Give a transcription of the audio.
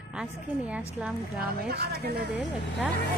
আজকে নিয়ে আসলাম গ্রামের ছেলেদের একটা।